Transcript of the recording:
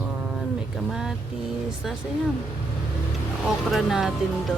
May kamatis. Tapos ayan, okra natin doon.